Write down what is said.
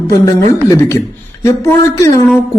ഉൽപ്പന്നങ്ങൾ ലഭിക്കും. എപ്പോഴൊക്കെയാണോ